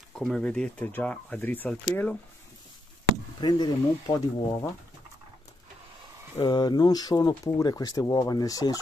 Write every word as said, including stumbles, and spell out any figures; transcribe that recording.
Come vedete già addrizza il pelo. Prenderemo un po' di uova. Eh, non sono pure queste uova, nel senso